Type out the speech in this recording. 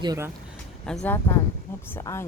Göre. Zaten hepsi aynı.